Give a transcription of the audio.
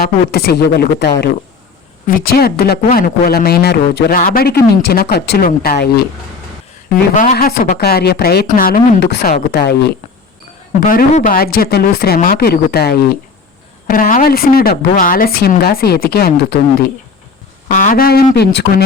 పూర్తి చెయ్యగలుగుతారు. విద్యార్థులకు అనుకూలమైన రోజు. రాబడికి మించిన ఖర్చులుంటాయి. వివాహ శుభకార్య ప్రయత్నాలు ముందుకు సాగుతాయి. బరువు బాధ్యతలు, శ్రమ పెరుగుతాయి. రావలసిన డబ్బు ఆలస్యంగా చేతికి అందుతుంది. ఆదాయం పెంచుకునే